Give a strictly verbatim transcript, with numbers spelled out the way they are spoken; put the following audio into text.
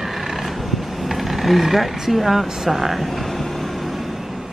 He's back to outside.